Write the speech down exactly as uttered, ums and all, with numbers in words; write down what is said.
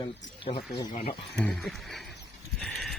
จะมาเตือนก่อนเนาะ อืม